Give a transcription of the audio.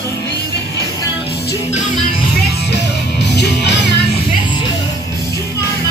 Leaving you now. You are my special. You are my special. You are my.